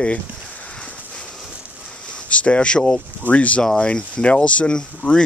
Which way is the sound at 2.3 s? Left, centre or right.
Left.